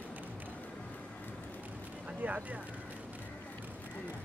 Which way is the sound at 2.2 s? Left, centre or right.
Right.